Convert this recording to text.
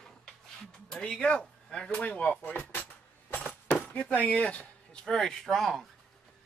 There you go. There's a wing wall for you. Good thing is, it's very strong.